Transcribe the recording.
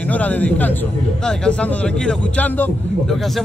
En hora de descanso. Está descansando tranquilo, escuchando lo que hacemos.